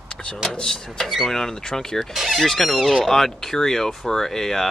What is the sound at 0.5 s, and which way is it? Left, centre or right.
Speech, centre.